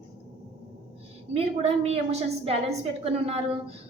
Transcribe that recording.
మీరు కూడా మీ emotions balance పెట్టుకొని ఉన్నారు.